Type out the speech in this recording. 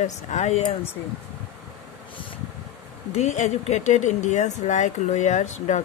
INC. The educated Indians like lawyers, doctors.